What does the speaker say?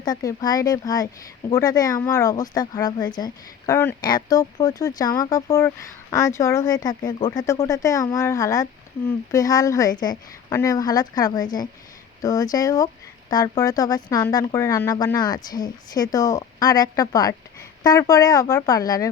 থাকে, ভাই রে ভাই, গোটাতে আমার অবস্থা খারাপ হয়ে যায়। কারণ এত প্রচুর জামা কাপড় জড়ো হয়ে থাকে, গোটাতে গোটাতে আমার হালাত বেহাল হয়ে যায়, মানে হালাত খারাপ হয়ে যায়। তো যাই হোক, তারপরে তো আবার স্নান দান করে রান্নাবান্না আছে, সে তো আর একটা পার্ট। তারপরে আবার পার্লারের।